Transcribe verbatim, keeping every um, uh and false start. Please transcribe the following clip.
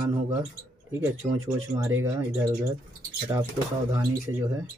होगा, ठीक है, चोंच वोच मारेगा इधर उधर, बट आपको सावधानी से जो है।